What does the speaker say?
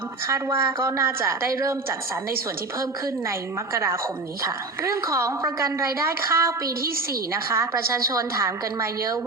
คาดว่าก็น่าจะได้เริ่มจัดสรรในส่วนที่เพิ่มขึ้นในมกราคมนี้ค่ะ เรื่องของประกันรายได้ข้าวปีที่ 4 นะคะ ประชาชนถามกันมาเยอะ